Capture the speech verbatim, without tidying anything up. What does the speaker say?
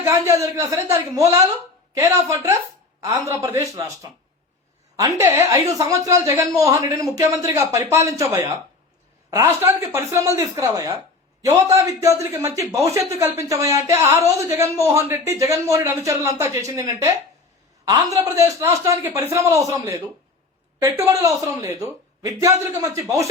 గాంజా దొరికినా సరే దానికి మూలాలు, care of address Andhra Pradesh రాష్ట్రం. అంటే ఐదు సంవత్సరాలు జగన్మోహన్ రెడ్డిని ముఖ్యమంత్రిగా పరిపాలించవయా, రాష్ట్రానికి పరిశ్రమలు తీసుకురావయా, యువత విద్యార్థులకి మంచి భవిష్యత్తు కల్పించవయా అంటే, ఆ రోజు జగన్మోహన్ రెడ్డి, జగన్మోహన్ రెడ్డి అనుచరులంతా చేసింది ఏంటంటే, ఆంధ్రప్రదేశ్ రాష్ట్రానికి పరిశ్రమలు అవసరం లేదు, పెట్టుబడులు అవసరం లేదు, విద్యార్థులకు మంచి భవిష్యత్తు.